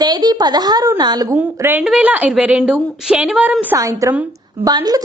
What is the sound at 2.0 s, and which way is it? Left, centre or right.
A woman's voice, centre.